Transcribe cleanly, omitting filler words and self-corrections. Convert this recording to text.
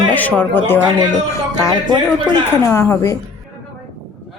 শরবত দেওয়া হলো, তারপরে ওর পরীক্ষা নেওয়া হবে।